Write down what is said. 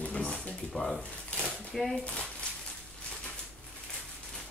Muutama Missä? Kipale. Okei.